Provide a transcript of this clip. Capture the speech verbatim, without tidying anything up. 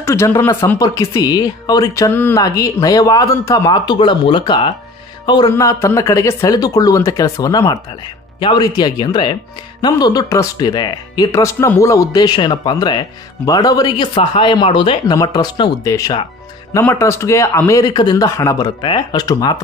ಜನರನ್ನ ಸಂಪರ್ಕಿಸಿ ಅವ್ರಿಗೆ ಚೆನ್ನಾಗಿ ನಯವಾದಂಥ ಮಾತುಗಳ ಮೂಲಕ ಅವರನ್ನ ತನ್ನ ಕಡೆಗೆ ಸೆಳೆದುಕೊಳ್ಳುವಂಥ ಕೆಲಸವನ್ನ ಮಾಡ್ತಾಳೆ. ಯಾವ ರೀತಿಯಾಗಿ ಅಂದರೆ, ನಮ್ಮದೊಂದು ಟ್ರಸ್ಟ್ ಇದೆ. ಈ ಟ್ರಸ್ಟ್ನ ಮೂಲ ಉದ್ದೇಶ ಏನಪ್ಪಾ ಅಂದರೆ ಬಡವರಿಗೆ ಸಹಾಯ ಮಾಡೋದೇ ನಮ್ಮ ಟ್ರಸ್ಟ್ನ ಉದ್ದೇಶ. ನಮ್ಮ ಟ್ರಸ್ಟ್ಗೆ ಅಮೇರಿಕದಿಂದ ಹಣ ಬರುತ್ತೆ, ಅಷ್ಟು ಮಾತ್ರ.